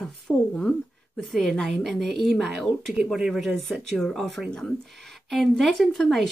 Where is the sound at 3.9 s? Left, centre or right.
Centre.